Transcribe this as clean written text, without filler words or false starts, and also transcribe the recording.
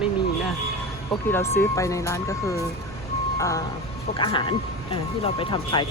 ไม่มีนะ พวกที่เราซื้อไปในร้านก็คือ พวกอาหารที่เราไปทำขาย